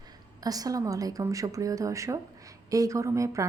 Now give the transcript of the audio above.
আসসালামু আলাইকুম সুপ্রিয় দর্শক, এই গরমে প্রাণ।